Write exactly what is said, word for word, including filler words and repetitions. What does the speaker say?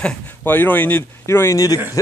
Well, you don't even need you don't even need to.